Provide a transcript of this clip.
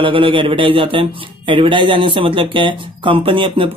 अलग अलग एडवर्टाइज आता है। एडवर्टाइज आने से मतलब क्या है, कंपनी अपने।